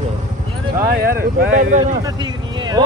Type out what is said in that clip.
हाँ यार, तू तो बैठ ना। ठीक नहीं है यार।